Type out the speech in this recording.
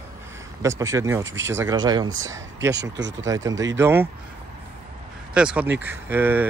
Bezpośrednio oczywiście zagrażając pieszym, którzy tutaj tędy idą. To jest chodnik.